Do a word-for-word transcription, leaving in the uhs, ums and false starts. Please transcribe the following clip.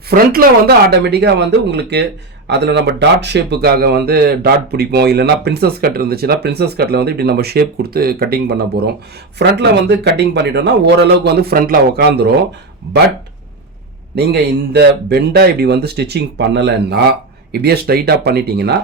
ஃப்ரண்ட்டில் வந்து ஆட்டோமேட்டிக்காக வந்து உங்களுக்கு அதில் நம்ம டாட் ஷேப்புக்காக வந்து டாட் பிடிப்போம். இல்லைன்னா பிரின்சஸ் கட் இருந்துச்சுன்னா பிரின்சஸ் கட்டில் வந்து இப்படி நம்ம ஷேப் கொடுத்து கட்டிங் பண்ண போகிறோம். ஃப்ரண்ட்டில் வந்து கட்டிங் பண்ணிட்டோம்னா ஓரளவுக்கு வந்து ஃப்ரண்ட்டில் உக்காந்துரும். பட் நீங்கள் இந்த பெண்டாக இப்படி வந்து ஸ்டிச்சிங் பண்ணலைன்னா, இப்படியே ஸ்ட்ரைட்டாக பண்ணிட்டீங்கன்னா.